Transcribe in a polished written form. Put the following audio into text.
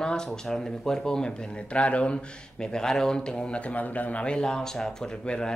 Abusaron de mi cuerpo, me penetraron, me pegaron, tengo una quemadura de una vela, o sea, fue.